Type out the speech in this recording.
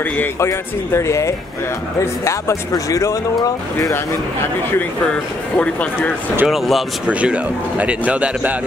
38. Oh, you're on season 38? Yeah. There's that much prosciutto in the world? Dude, I mean, I've been shooting for 40 plus years. Jonah loves prosciutto. I didn't know that about